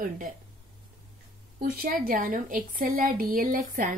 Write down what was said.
ഉണ്ട്. Usha ജാനോം XLR DLX ആണ്.